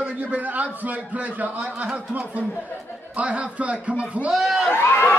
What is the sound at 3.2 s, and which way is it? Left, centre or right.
A man's voice, right.